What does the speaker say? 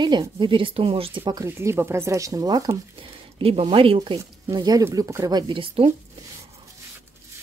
Вы бересту можете покрыть либо прозрачным лаком, либо морилкой. Но я люблю покрывать бересту.